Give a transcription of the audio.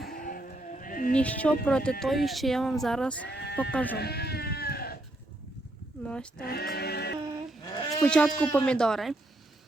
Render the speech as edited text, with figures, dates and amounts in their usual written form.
Ніщо проти тої, що я вам зараз покажу. Ну, ось так. Спочатку помідори.